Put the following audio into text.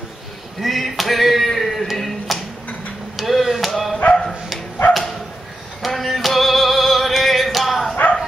He fed into the. And his.